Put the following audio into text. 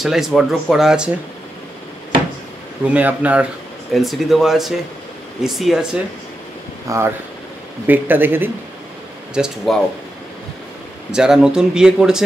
Specialise wardrobe করা আছে, রুমে আপনার এলসিডি দেওয়া আছে, এসি আছে। আর বেডটা দেখে দিন, জাস্ট ওয়াও। যারা নতুন বিয়ে করেছে।